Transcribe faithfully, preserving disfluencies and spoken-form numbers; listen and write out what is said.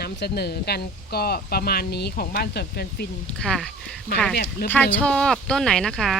นำเสนอกันก็ประมาณนี้ของบ้านสวนแฟนฟิน ค่ะ ไม้แบบ love ถ้าชอบต้นไหนนะคะ